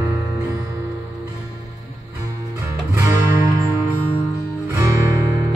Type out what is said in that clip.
(no speech)